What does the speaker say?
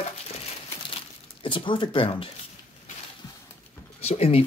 It's a perfect bound. So in the